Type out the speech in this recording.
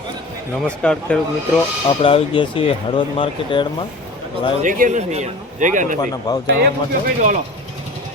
નમસ્કાર ખેડૂત મિત્રો, આપણે આવી ગયા છીએ હળવદ માર્કેટ યાર્ડમાં લાઈવ જગ્યા નથી અહીંયા, જગ્યા નથી. કપાના ભાવ જાણવા માટે.